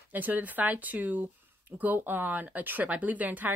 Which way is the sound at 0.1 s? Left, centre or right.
Right.